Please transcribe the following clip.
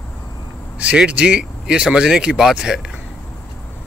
सेठ जी, ये समझने की बात है।